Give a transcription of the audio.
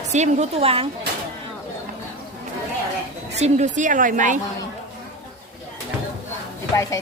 ชิมดูตู้วาง ชิมดูซิอร่อยไหม สิไปใช้